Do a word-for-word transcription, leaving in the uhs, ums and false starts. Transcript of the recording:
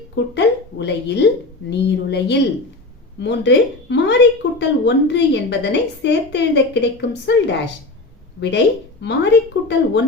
கூட்டல் உலையில், நீருலையில். மூன்று, மாறி கூட்டல் ஒன்று என்பதனை சேர்த்தெழுத கிடைக்கும் சொல் டேஷ். விடை மாறி கூட்டல்.